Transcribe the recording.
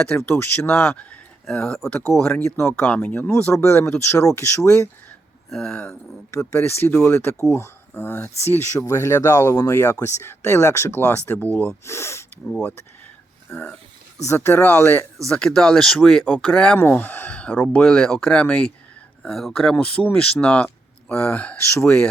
Товщина отакого гранітного каменю. Ну, зробили ми тут широкі шви, переслідували таку ціль, щоб виглядало воно якось, та й легше класти було. От. Затирали, закидали шви окремо, робили окрему суміш на шви.